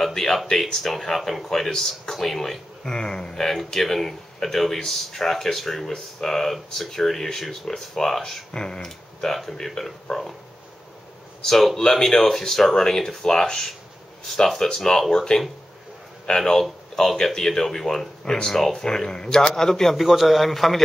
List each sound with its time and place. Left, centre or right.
0.0 s a sound: centre
0.7 s speech: centre
2.9 s speech: centre
3.4 s speech: centre
8.5 s speech: left
9.2 s speech: centre
11.4 s speech: centre
20.0 s a man's voice: centre